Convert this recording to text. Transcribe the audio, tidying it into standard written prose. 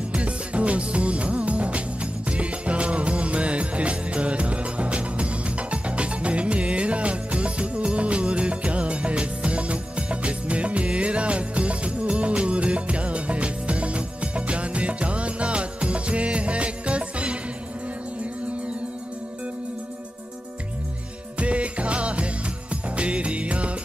किसको सुनाऊं, जीता हूँ मैं किस तरह। इसमें मेरा कसूर क्या है सनम, इसमें मेरा कसूर क्या है सनम, जाने जाना तुझे है कसम। देखा है तेरी आँखों।